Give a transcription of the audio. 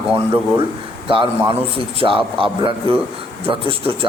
গণ্ডগোল, তার মানসিক চাপ আপনাকেও যথেষ্ট চাপ।